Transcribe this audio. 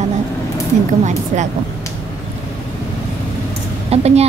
നിങ്ങൾക്ക് മനസ്സിലാകും. അപ്പം ഞാൻ.